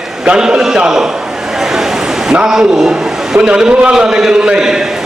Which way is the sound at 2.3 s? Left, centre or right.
Centre.